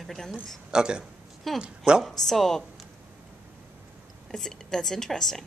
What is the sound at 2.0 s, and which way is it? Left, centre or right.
Speech, centre.